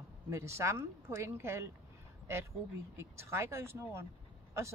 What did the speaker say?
Med det samme på indkald, at Ruby ikke trækker i snoren, og så.